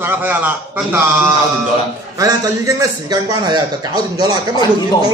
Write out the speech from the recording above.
大家睇下啦，等等。搞掂咗啦。係啦，就已經咧時間關係啊，就搞掂咗啦。咁啊會見到。